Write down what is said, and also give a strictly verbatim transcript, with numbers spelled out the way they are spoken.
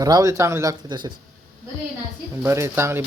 राहू दे, चांगली लागते तसेच. बरे आहे ना अशी? बरे, चांगली.